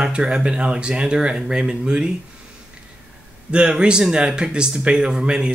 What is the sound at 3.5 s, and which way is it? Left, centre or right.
Speech, centre.